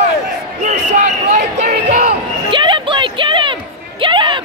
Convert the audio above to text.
Your shot, Blake. There you go. Get him, Blake. Get him. Get him.